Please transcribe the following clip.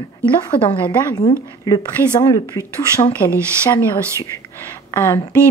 Il offre donc à Darling le présent le plus touchant qu'elle ait jamais reçu. Un bébé.